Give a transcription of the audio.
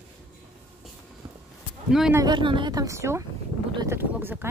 Ну и, наверное, на этом все. Буду этот влог заканчивать.